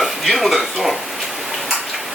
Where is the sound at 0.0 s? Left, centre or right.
Centre.